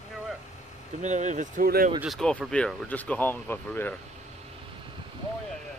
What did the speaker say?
The minute if it's too late, we'll just go for beer. We'll just go home and go for beer. Oh yeah.